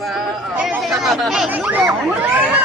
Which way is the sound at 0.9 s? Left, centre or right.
Centre.